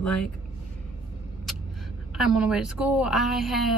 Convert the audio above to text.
Like, I'm on the way to school. I